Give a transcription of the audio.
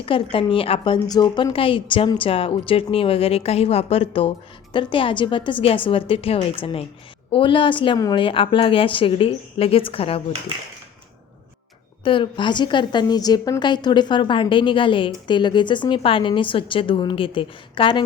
करताना आपण जो पण काही चमचा, उचटणी वगैरे काही वापरतो तर ते अजिबातच गॅसवरती ठेवायचं नाही. ओलं असल्यामुळे आपला गॅस शेगडी लगेच खराब होते. तर भाजी करताना जे पण काही थोडेफार भांडे निघाले ते लगेचच मी पाण्याने स्वच्छ धुवून घेते, कारण.